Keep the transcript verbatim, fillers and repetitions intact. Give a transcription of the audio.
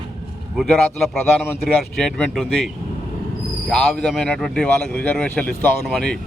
గుజరాత్లో ప్రధానమంత్రి గారి స్టేట్మెంట్ ఉంది, ఆ విధమైనటువంటి వాళ్ళకి రిజర్వేషన్లు ఇస్తా ఉన్నామని.